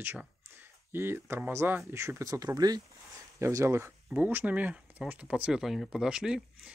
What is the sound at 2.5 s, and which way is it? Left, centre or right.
Speech, right.